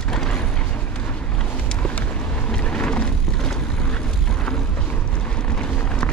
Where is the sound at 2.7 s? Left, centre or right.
Left.